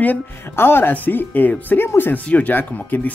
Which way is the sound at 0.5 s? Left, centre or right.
Left.